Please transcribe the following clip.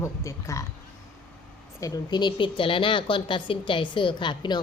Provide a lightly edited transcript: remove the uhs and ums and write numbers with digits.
67 ค่ะ ใส่ดุลพินิจพิจารณาก่อนตัดสินใจซื้อค่ะพี่น้อง